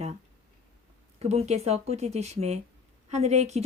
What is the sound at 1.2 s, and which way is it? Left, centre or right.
Speech, right.